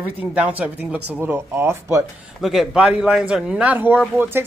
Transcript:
Everything down so everything looks a little off, but look at body lines are not horrible. It takes